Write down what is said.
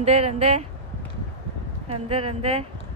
Rande, rande. Rande, rande.